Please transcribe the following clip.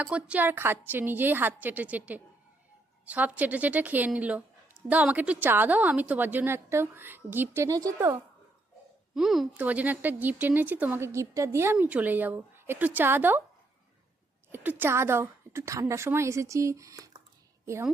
করছে আর খাচ্ছে, নিজেই হাত চেটে চেটে সব চেটে চেটে খেয়ে নিল। দাও আমাকে একটু চা দাও, আমি তোমার জন্য একটা গিফট এনেছি তো। তোমার জন্য একটা গিফট এনেছি, তোমাকে গিফটটা দিয়ে আমি চলে যাব। একটু চা দাও, একটু চা দাও, একটু ঠান্ডার সময় এসেছি এরকম।